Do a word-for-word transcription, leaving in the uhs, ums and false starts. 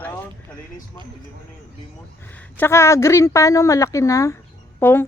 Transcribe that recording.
Malinis man, hindi mo ni limon. Tsaka green pa, no, malaki na. Pong.